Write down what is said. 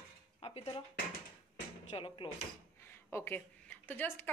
आप इधर आओ, चलो क्लोज। ओके, तो जस्ट।